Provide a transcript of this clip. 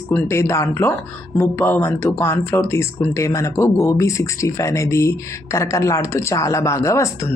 తీసుకుంటే దాంట్లో 3/4 వంతు కార్న్ఫ్లోర్ తీసుకుంటే మనకు గోబీ 65 అనేది కరకరలాడుతూ చాలా బాగా వస్తుంది.